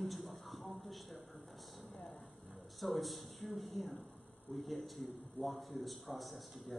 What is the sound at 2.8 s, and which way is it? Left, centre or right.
A man's voice, centre.